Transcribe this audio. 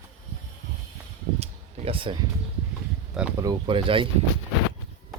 ঠিক আছে, তারপরে উপরে যাই।